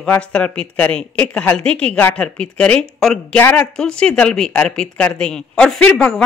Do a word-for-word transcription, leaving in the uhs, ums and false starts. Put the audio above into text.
वस्त्र अर्पित करें, एक हल्दी की गांठ अर्पित करें और ग्यारह तुलसी दल भी अर्पित कर दें। और फिर भगवान।